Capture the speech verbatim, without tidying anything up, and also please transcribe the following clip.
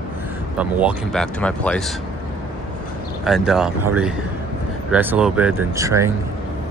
But I'm walking back to my place and uh, probably rest a little bit and train.